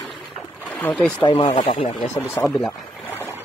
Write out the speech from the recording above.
No choice tayo mga kapakner kaysa sa kabila.